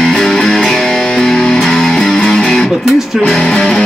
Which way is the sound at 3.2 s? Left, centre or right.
Centre.